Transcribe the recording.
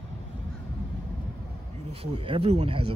Beautiful. Everyone has a